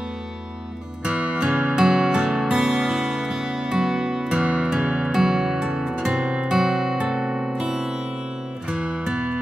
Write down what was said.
(no speech)